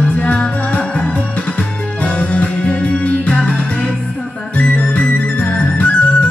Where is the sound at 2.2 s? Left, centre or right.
Left.